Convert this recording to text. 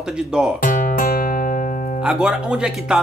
De Dó. Agora, onde é que está a